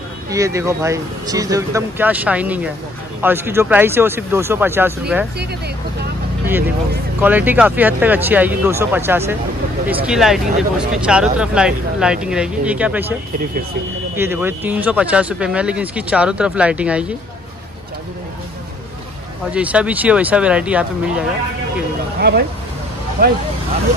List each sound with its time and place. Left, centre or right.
0.3 s speech: centre
7.2 s speech: centre
14.1 s speech: centre
19.5 s speech: centre
23.2 s speech: right